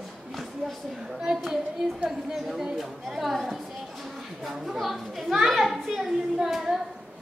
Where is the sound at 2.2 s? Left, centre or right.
Centre.